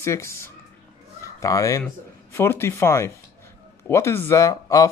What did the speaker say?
6. تعالى هنا 45. What is the